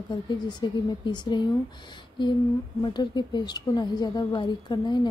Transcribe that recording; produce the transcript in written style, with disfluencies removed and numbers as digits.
करके, जिससे कि मैं पीस रही हूँ। ये मटर के पेस्ट को ना ही ज़्यादा बारीक करना है, ना।